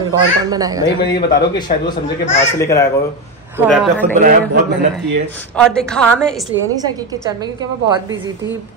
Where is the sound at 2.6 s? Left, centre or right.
Centre.